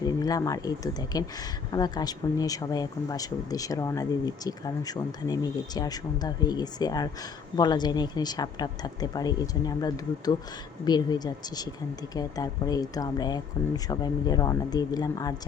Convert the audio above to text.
নিলাম। আর এই তো দেখেন আমরা কাশফুল নিয়ে সবাই এখন বাসার উদ্দেশ্যে রওনা দিয়ে দিচ্ছি, কারণ সন্ধ্যা নেমে গেছে আর সন্ধ্যা হয়ে গেছে, আর বলা যায় না এখানে সাপ টাপ থাকতে পারে, এই জন্য আমরা দ্রুত বের হয়ে যাচ্ছি সেখান থেকে। তারপরে এই তো আমরা এখন সবাই মিলে রওনা দিয়ে দিলাম। আর।